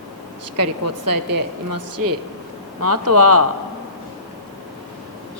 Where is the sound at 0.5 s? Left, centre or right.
Right.